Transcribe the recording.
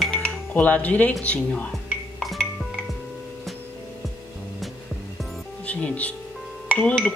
Colar direitinho, ó. Gente, tudo.